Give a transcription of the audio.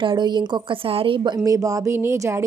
ఇంకొకసారి మీ బాబీని జాడి.